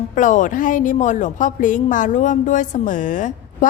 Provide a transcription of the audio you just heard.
โปรดให้นิมนต์หลวงพ่อพริ้งมาร่วมด้วยเสมอ